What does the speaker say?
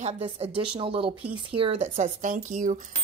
Have this additional little piece here that says thank you.